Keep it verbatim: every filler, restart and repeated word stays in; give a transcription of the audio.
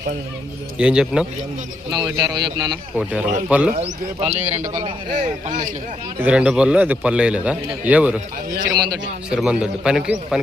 ఏం చెప్పినావు? ఒకటి అరవై చెప్పినా. ఒకటి అరవై. పళ్ళు? పళ్ళు ఇది రెండు పళ్ళు, పళ్ళు వేసలేదు. ఇది రెండు పళ్ళు, అది పళ్ళు వేయలేదా? ఏ ఊరు? చిరుమందొడ్డి. సిరిమందొడ్డి. పనికి పనికి.